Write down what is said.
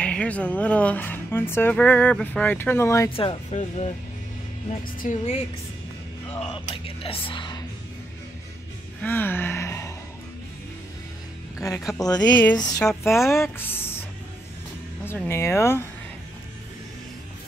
Here's a little once over before I turn the lights out for the next 2 weeks. Oh my goodness. Got a couple of these shop vacs. Those are new.